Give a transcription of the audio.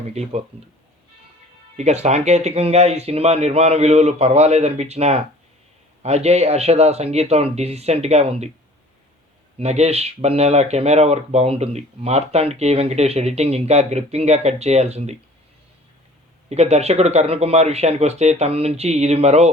మిగిలిపోతుంది. ఇక సాంకేతికంగా ఈ సినిమా నిర్మాణ విలువలు పర్వాలేదనిపించినా అజయ్ అర్షద సంగీతం డీసెంట్గా ఉంది. నగేష్ బన్నెల కెమెరా వర్క్ బాగుంటుంది. మార్తాండ్ కె వెంకటేష్ ఎడిటింగ్ ఇంకా గ్రిప్పింగ్గా కట్ చేయాల్సింది. ఇక దర్శకుడు కరుణ్ కుమార్ విషయానికి వస్తే తన నుంచి ఇది మరో